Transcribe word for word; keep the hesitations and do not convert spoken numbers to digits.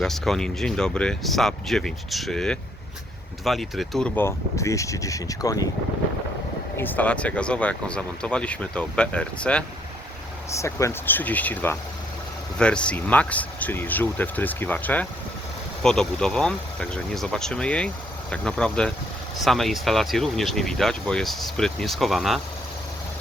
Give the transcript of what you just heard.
Gaskonin, dzień dobry, Saab dziewięć trzy, dwa litry turbo, dwieście dziesięć koni. Instalacja gazowa, jaką zamontowaliśmy, to B R C Sequent trzydzieści dwa w wersji Max, czyli żółte wtryskiwacze pod obudową, także nie zobaczymy jej. Tak naprawdę same instalacje również nie widać, bo jest sprytnie schowana.